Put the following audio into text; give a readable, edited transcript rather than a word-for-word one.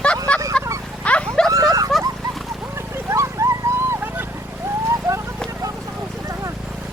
Parang ka pinapako sa krus, tanga.